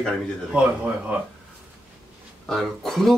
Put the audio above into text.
から見てた時、はいはいはい。この